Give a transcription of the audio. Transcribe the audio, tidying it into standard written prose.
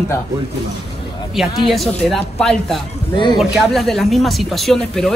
Última. Y a ti eso te da palta, porque hablas de las mismas situaciones, pero